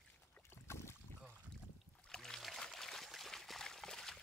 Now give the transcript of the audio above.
Ko.